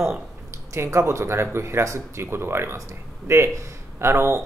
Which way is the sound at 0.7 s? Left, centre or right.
Right.